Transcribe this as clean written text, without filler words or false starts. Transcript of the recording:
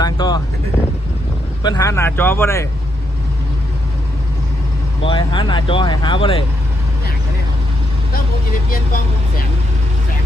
ตั้งต่อ ปัญหาหน้าจอบ่ได้ บอยหาหน้าจอให้หาบ่ได้ อยากจะได้ครับถ้าผมจะได้เปลี่ยนกล้องผมแสนแสน